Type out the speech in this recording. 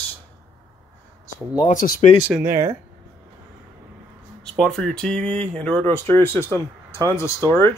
So lots of space in there. Spot for your TV and outdoor stereo system, tons of storage.